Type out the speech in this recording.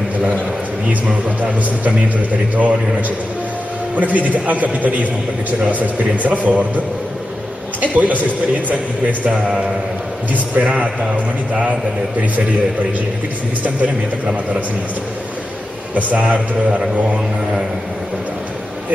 Dell'attivismo, allo sfruttamento del territorio, eccetera. Una critica al capitalismo, perché c'era la sua esperienza alla Ford, e poi la sua esperienza in questa disperata umanità delle periferie parigine, quindi fu istantaneamente acclamata alla sinistra, da Sartre, Aragon e quant'altro.